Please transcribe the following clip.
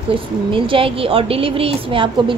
मिल जाएगी और डिलीवरी इसमें आपको।